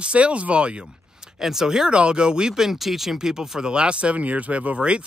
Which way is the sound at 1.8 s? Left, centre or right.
Right.